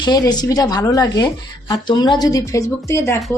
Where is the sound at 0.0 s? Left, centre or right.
Centre.